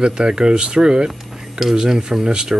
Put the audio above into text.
That goes through it goes in from this direction.